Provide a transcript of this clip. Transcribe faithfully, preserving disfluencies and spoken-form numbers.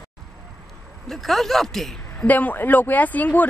De azi noapte. De locuia singur?